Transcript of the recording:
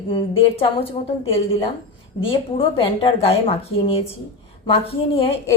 1.5 চামচ মতন তেল দিলাম, দিয়ে পুরো প্যানটার গায়ে মাখিয়ে নিয়েছি। মাখিয়ে নিয়ে।